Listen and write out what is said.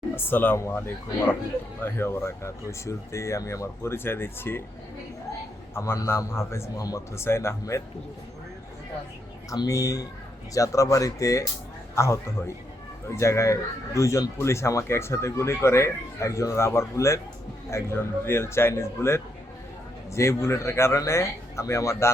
আসসালামু আলাইকুম রহমতুল্লাহি বারাকাতু। শুরুতেই আমি আমার পরিচয় দিচ্ছি। আমার নাম হাফেজ মোহাম্মদ হুসাইন আহমেদ। আমি যাত্রাবাড়িতে আহত হই। ওই জায়গায় দুইজন পুলিশ আমাকে একসাথে গুলি করে, একজন রাবার বুলেট, একজন real Chinese bullet. যে বুলেটের কারণে আমি আমার ডান